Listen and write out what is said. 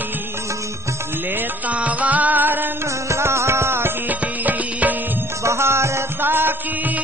लेता वार न लागी जी। बाहर ताकी।